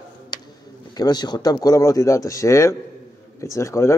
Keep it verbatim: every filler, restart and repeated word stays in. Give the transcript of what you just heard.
כיוון שחותם כל המלאות ידעת השם, כי צריך כל אדם.